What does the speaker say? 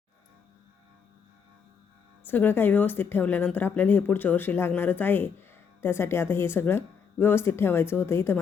सगळं काही व्यवस्थित ठेवल्यानंतर आपल्याला हे पुढच्या वर्षी लागणारच आहे, त्यासाठी आता हे सगळं व्यवस्थित ठेवायचं होतं. इथं.